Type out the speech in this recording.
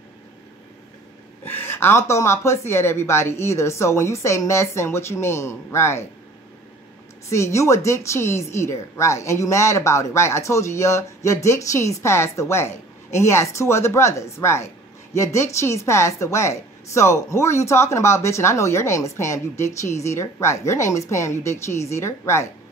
I don't throw my pussy at everybody either. So when you say messing, what you mean? Right. See, you a dick cheese eater, right? And you mad about it, right? I told you your dick cheese passed away. And he has two other brothers, right? Your dick cheese passed away. So who are you talking about, bitch? And I know your name is Pam, you dick cheese eater, right? Your name is Pam, you dick cheese eater, right?